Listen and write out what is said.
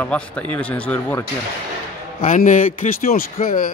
Að valta yfir sig eins og þeir voru að gera. En Kristjóns,